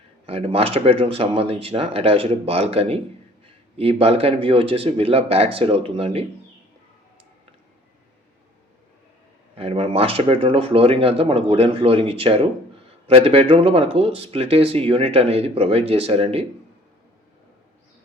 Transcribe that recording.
And master బెడ్రూమ్కి సంబంధించిన attached balcony. ఈ బాల్కనీ వ్యూ వచ్చేసి villa back side అవుతుందండి. అండ్ మన మాస్టర్ బెడ్రూమ్లో ఫ్లోరింగ్ అంతా మనకు వుడెన్ ఫ్లోరింగ్ ఇచ్చారు. ప్రతి బెడ్రూమ్లో మనకు split AC unit అనేది ప్రొవైడ్ చేశారండి.